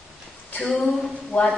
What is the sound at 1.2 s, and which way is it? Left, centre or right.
Speech, left.